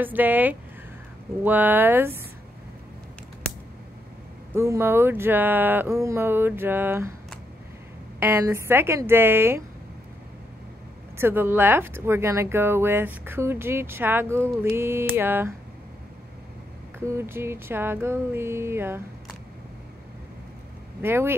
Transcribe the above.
Day was Umoja, Umoja. And the second day, to the left, we're going to go with Kujichagulia. Kujichagulia. There we